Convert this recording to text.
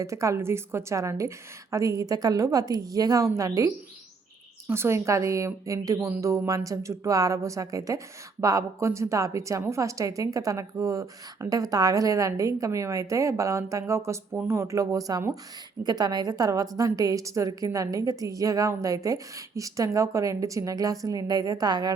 అయితే కళ్ళు తీసుకొచ్చారండి. అది ఈత కళ్ళు బాగా తియ్యగా ఉందండి. సో, ఇంకా అది ఇంటి ముందు మంచం చుట్టూ ఆరబోసాకైతే బాబుకి కొంచెం తాపిచ్చాము. ఫస్ట్ అయితే ఇంకా తనకు అంటే తాగలేదండి. ఇంకా మేమైతే బలవంతంగా ఒక స్పూన్ నోట్లో పోసాము. ఇంకా తనైతే తర్వాత దాని టేస్ట్ దొరికిందండి. ఇంకా తియ్యగా ఉందైతే ఇష్టంగా ఒక 2 చిన్న గ్లాసుల నిండా అయితే తాగాడు.